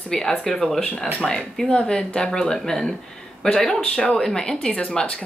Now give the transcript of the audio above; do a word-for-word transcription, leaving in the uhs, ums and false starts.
To be as good of a lotion as my beloved Deborah Lippmann, which I don't show in my empties as much because